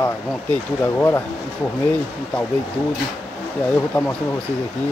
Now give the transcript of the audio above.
Montei tudo agora, informei, entaubei tudo. E aí eu vou estar mostrando pra vocês aqui.